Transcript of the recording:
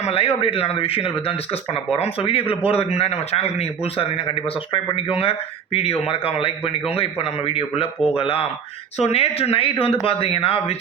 நம்ம லைவ் அப்டேட்டில் நடந்த விஷயங்கள் பற்றி தான் டிஸ்கஸ் பண்ண போகிறோம். ஸோ வீடியோக்குள்ளே போகிறதுக்கு முன்னாடி நம்ம சேனலுக்கு நீங்கள் புதுசாக இருந்தீங்கன்னா கண்டிப்பாக சப்ஸ்கிரைப் பண்ணிக்கோங்க, வீடியோ மறக்காமல் லைக் பண்ணிக்கோங்க. இப்போ நம்ம வீடியோக்குள்ளே போகலாம். ஸோ நேற்று நைட் வந்து பார்த்தீங்கன்னா